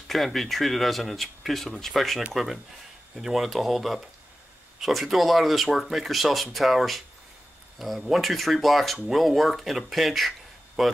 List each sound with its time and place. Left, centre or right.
0.1 s speech: centre